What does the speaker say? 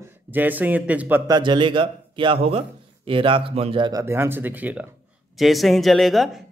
जैसे ही ये तेजपत्ता जलेगा क्या होगा, ये राख बन जाएगा। ध्यान से देखिएगा, जैसे ही जलेगा।